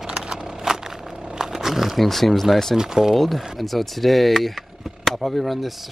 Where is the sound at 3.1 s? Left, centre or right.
Centre.